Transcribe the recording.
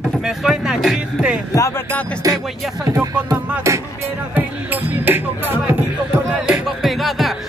Me suena chiste, la verdad este güey ya salió con mamada. No hubiera venido si me tocaba aquí con la lengua pegada.